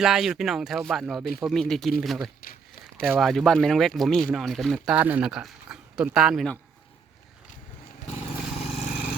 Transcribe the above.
หลายอยู่พี่น้อง แถวบ้านว่าเป็นพอมีได้กินพี่น้องเอ้ย แต่ว่าอยู่บ้านแม่นางแวกบ่มีพี่น้อง นี่ก็หมากตาล อันนั้นก็ต้นตาลพี่น้อง